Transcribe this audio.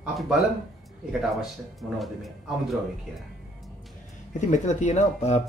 අපි බලමු ඒකට අවශ්‍ය මොනවද මේ අමුද්‍රව්‍ය කියලා. ඉතින් මෙතන තියෙනවා.